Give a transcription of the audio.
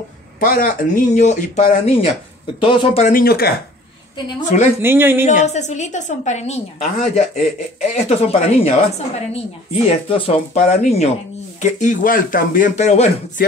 Para niño y para niña. Todos son para niños acá. Tenemos ¿Zuley? Niño y niña. Los azulitos son para niñas. Ah, ya. Estos son para niñas, ¿va? Estos son para niñas. Y estos son para niños. Para niñas. Que igual también, pero bueno,